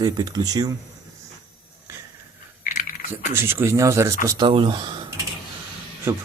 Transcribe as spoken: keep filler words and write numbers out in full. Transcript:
Я підключив. Це кришечку зняв, зараз поставлю, щоб.